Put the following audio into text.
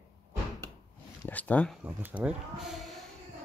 Ya está, vamos a ver.